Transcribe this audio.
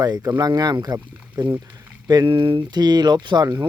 กำลังงามครับ เป็นที่หลบซ่อนของ